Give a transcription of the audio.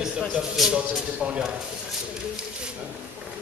Stop, stop, stop, stop, pas en garde.